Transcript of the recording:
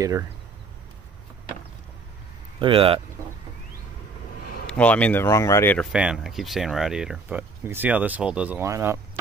Look at that. Well, I mean the wrong radiator fan. I keep saying radiator, but you can see how this hole doesn't line up.